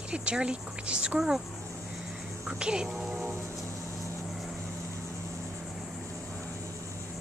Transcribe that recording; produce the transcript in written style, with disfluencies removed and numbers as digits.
Get it, Charlie. Go get your squirrel. Go get it.